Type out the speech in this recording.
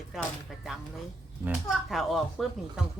79นี่ประจำเลย เนี่ย ถ้าออกปุ๊บนี่ต้อง